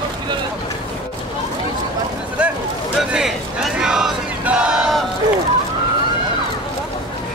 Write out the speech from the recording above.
안녕하세요, 세븐틴입니다.